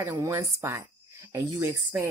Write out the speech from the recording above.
In one spot and you expand.